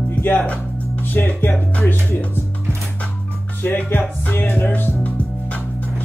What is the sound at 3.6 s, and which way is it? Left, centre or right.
Music, left.